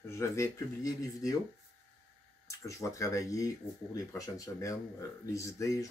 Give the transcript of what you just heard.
Je vais publier les vidéos. Je vais travailler au cours des prochaines semaines les idées.